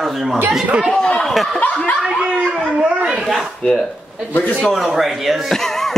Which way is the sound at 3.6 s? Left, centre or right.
Left.